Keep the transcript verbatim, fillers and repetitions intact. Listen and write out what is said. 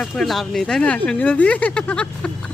করে লাভ নেই, তাই না সঙ্গীতা দি?